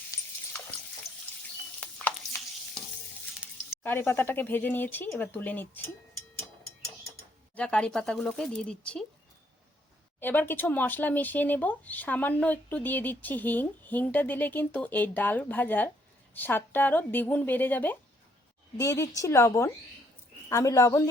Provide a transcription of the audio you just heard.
কারি পাতাটাকে ভেজে নিয়েছি, এবার তুলে নিচ্ছি। যা কারি পাতাগুলোকে দিয়ে দিচ্ছি। এবার কিছু মশলা মিশিয়ে নেব। সামান্য একটু দিয়ে দিচ্ছি হিং। হিংটা দিলে কিন্তু এই ডাল ভাজার স্বাদটা আরও দ্বিগুণ বেড়ে যাবে। দিয়ে দিচ্ছি লবণ। আমি লবণ।